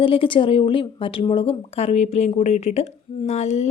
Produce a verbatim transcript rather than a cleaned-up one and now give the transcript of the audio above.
അതിലേക്ക് ചെറിയ ഉള്ളിയും വറ്റൽമുളകും കറിവേപ്പിലയും കൂടെ ഇട്ടിട്ട് നല്ല.